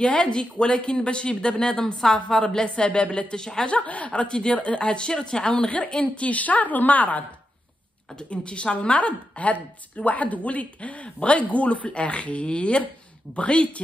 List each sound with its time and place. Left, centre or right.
0.0 s a woman's voice: left
3.6 s a woman's voice: left
4.1 s a woman's voice: left
8.2 s a woman's voice: left